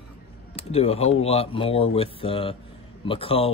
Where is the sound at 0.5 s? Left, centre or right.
Centre.